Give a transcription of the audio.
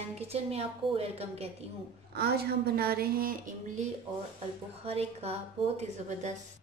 Kitchen में आपको welcome कहती हूँ। आज हम बना रहे हैं इमली और आलूबुखारे का बहुत ही ज़बरदस्त।